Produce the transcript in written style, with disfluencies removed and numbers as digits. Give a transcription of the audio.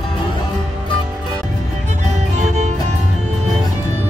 (no speech)